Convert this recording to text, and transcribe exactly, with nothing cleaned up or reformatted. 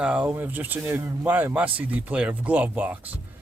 A u mnie w dziewczynie ma, ma C D player w glove box.